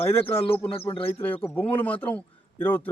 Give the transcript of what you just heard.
5 ఎకరాల లోపు ఉన్నటువంటి రైతుల యొక్క భూములు మాత్రం ఈరోజు.